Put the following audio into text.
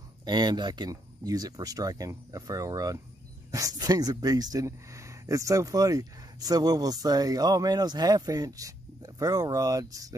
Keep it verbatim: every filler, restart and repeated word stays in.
And I can use it for striking a ferro rod. This thing's a beast, and it's so funny. Someone will say, oh man, those half inch ferro rods,